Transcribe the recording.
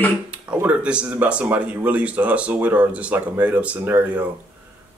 I wonder if this is about somebody he really used to hustle with or just like a made up scenario.